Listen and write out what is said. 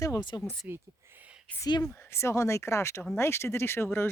Во всьому світі. Всім всього найкращого, найщедрішого врожаю.